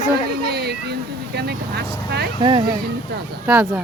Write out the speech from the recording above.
কিন্তু এখানে ঘাস খায়, হ্যাঁ হ্যাঁ, তাজা। তাজা।